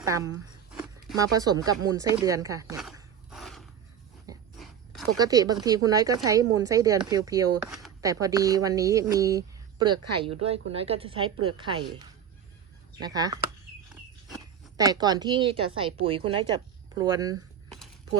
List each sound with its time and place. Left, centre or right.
0.0 s a woman's voice: centre
3.3 s a sound: centre
5.1 s a woman's voice: centre
10.0 s speech: right
10.4 s a woman's voice: centre
13.0 s a woman's voice: centre
14.8 s a woman's voice: centre
17.7 s a sound: centre